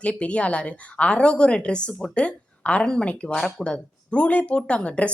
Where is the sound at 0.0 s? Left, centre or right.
Left.